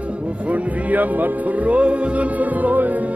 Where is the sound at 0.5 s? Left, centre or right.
Right.